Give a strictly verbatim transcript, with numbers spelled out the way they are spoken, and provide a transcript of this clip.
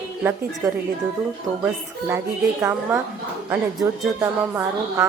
નક્કી જ કરી લીધું હતું. તો બસ લાગી ગઈ કામમાં અને જોત જોતામાં મારું કામ.